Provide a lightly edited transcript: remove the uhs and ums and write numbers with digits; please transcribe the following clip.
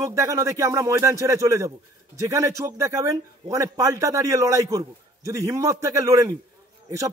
চোখ দেখানো দেখে আমরা ময়দান ছেড়ে চলে যাব। যেখানে চোখ দেখাবেন ওখানে পাল্টা দাঁড়িয়ে লড়াই করব। যদি হিম্মত থাকে লড়ে নিন। এসব।